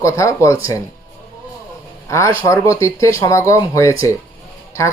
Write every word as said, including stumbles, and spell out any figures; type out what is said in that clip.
কথা বলছেন। আর সর্বতীর্থের সমাগম হয়েছে।